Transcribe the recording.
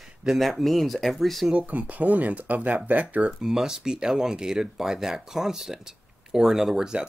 then that means every single component of that vector must be elongated by that constant, or in other words, that